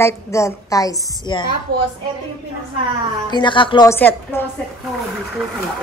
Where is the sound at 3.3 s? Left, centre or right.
Centre.